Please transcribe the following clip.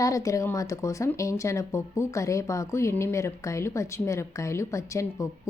తిరగమాత కోసం ఏంచనపప్పు, కరేపాకు, ఎండుమిరపకాయలు, పచ్చిమిరపకాయలు, పచ్చనిపప్పు.